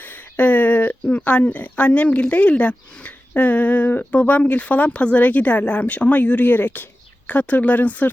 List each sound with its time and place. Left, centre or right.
0.0 s speech: left